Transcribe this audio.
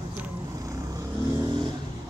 (no speech)